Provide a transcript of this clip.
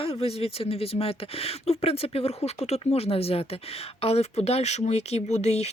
Ви звідси не візьмете. Ну, в принципі, верхушку тут можна взяти, але в подальшому, який буде їх.